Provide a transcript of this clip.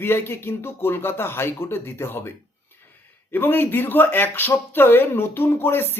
সিবিআইকে কিন্তু কলকাতা হাইকোর্টে দিতে হবে। এবং এই দীর্ঘ এক সপ্তাহে নতুন করে।